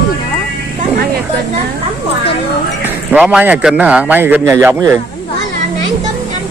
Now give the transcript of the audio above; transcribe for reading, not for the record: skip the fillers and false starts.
Máy nghe kinh đó. Có máy nghe kinh đó hả? Máy nghe kinh nhà dòng cái gì?